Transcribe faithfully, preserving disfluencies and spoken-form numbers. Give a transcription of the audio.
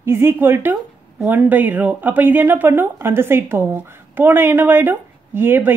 Is equal to one by rho. அப்போ இது என்ன பண்ணும்? அந்த சைட் போகும். போனால் என்னவாயிடும்? ஏ பை.